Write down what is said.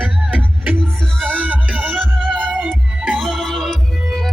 ผู้สาว